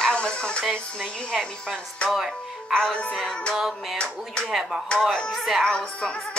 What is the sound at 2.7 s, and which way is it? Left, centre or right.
Music, centre.